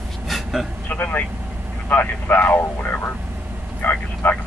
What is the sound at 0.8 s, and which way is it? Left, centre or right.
A man's voice, left.